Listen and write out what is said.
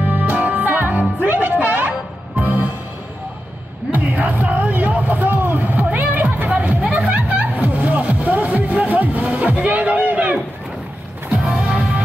さあ、ついてきて。皆さんようこそ。これより始まる夢のサーカス。それではお楽しみください。曲芸ドリーム。